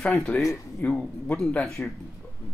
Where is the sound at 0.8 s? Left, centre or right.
Left.